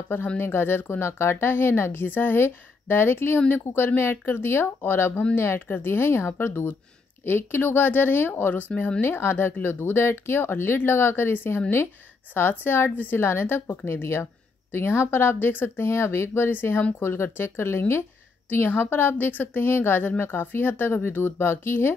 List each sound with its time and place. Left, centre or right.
0.4 s a woman's voice: left
3.3 s a woman's voice: left
9.0 s a woman's voice: left
15.8 s speech: left
18.5 s a woman's voice: left